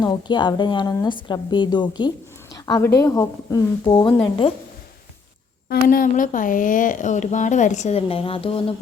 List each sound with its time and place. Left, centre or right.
0.0 s a woman's voice: centre
5.6 s a woman's voice: left